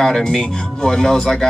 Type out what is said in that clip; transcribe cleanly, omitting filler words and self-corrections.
Of me. Lord knows I got.